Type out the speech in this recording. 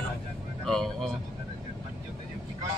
Oo.